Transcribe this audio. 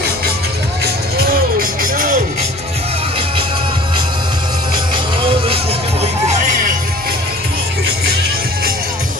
Oh, no. Oh, this is going to be bad.